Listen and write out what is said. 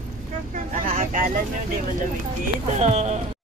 Akala nyo di malamig dito.